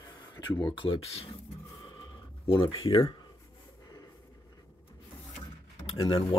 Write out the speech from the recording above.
Two more clips. One up here, and then one.